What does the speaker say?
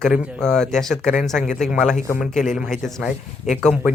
त्या शेतकऱ्यांनी सांगितलं की मला ही कमेंट केलेली माहितीच नाही. एक कंपनी.